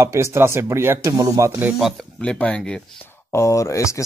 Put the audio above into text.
आप इस तरह से बड़ी एक्टिव मालूमात ले पाएंगे। और इसके।